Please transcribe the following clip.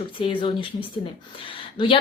Цієї зовнішньої стіни. Ну, я